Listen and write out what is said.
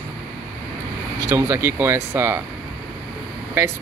Estamos aqui com essa